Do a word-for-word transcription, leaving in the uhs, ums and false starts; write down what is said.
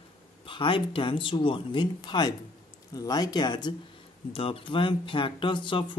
five times one mean five. Like as the prime factors of